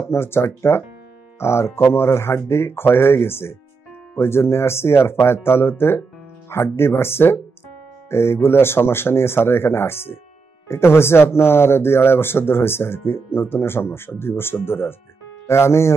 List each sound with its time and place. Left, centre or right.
0.1 s speech: left